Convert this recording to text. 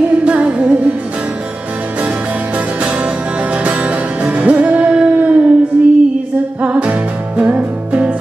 In my head. Words is a part.